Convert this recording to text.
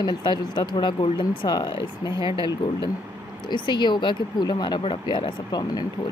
मिलता जुलता थोड़ा गोल्डन सा इसमें है, डल गोल्डन। तो इससे ये होगा कि फूल हमारा बड़ा प्यारा सा प्रोमिनेंट हो।